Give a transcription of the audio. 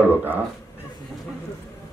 लोटा.